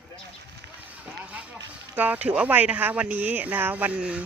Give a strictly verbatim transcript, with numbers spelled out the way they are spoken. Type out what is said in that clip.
ก็ถือว่าไวนะคะ วันนี้นะคะวัน